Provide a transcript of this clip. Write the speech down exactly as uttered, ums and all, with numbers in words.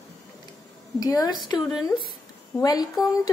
Dear students, welcome to